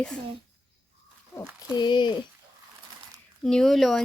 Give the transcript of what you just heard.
Okay, new launch.